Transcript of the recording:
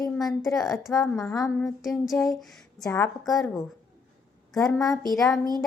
મંત્ર અથવા મહામૃત્યુંજય જાપ કરવો. ઘરમાં પિરામિડ.